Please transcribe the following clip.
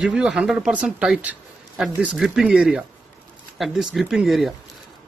Give you 100% tight at this gripping area. At this gripping area.